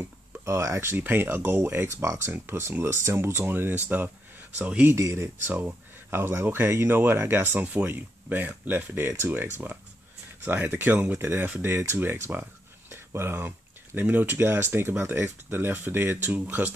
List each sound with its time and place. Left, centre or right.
0.0 s speech: right
4.8 s speech: right
5.5 s speech: right